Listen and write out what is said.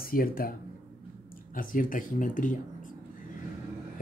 Cierta geometría.